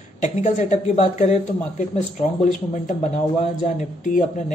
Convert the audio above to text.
Technical setup की बात करें तो मार्केट में strong bullish momentum बना हुआ है, जहां निफ्टी अपने।